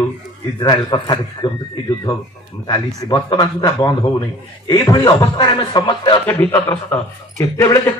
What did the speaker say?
Israel କଥା ଦେଖିଦିଅନ୍ତୁ, କି ଯୁଦ୍ଧ ଚାଲିଛି, ବର୍ତ୍ତମାନ ସୁଦ୍ଧା ବନ୍ଦ ହଉନି। ଏଇଭଳି ଅବସ୍ଥାରେ ଆମେ ସମସ୍ତେ ଅଛେ ଭୀତତ୍ରସ୍ତ, କେତେବେଳେ ଯେ।